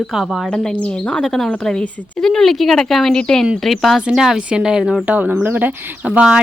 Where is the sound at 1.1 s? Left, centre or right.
Centre.